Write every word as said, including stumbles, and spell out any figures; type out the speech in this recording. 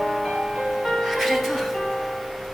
그래도.